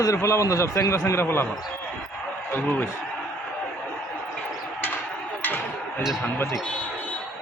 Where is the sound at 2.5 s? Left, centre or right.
Left.